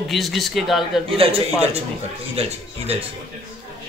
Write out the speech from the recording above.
घिस घिस के गाल करती है ना, पूरे फाड़ इधर से मुँह करके, इधर से, इधर से।